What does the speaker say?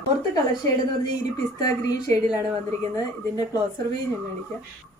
Fourth colour shade എന്ന് പറഞ്ഞാൽ ഈ ഒരു പിസ്ത ഗ്രീൻ ഷെയ്ഡിലാണ് വന്നിരിക്കുന്നത്. ഇതിന്റെ ക്ലോസർ വ്യൂ ഞാൻ കാണിക്കാം.